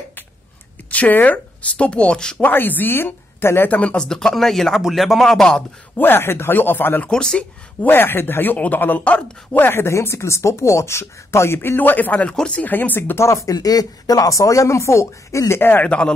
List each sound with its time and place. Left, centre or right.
0.8 s speech: left
1.9 s speech: left
2.4 s speech: left
3.6 s speech: left
3.9 s speech: centre
5.9 s speech: left
7.1 s speech: centre
7.8 s speech: left
9.6 s speech: left
12.3 s speech: left
12.6 s speech: left
13.1 s speech: left
15.8 s speech: left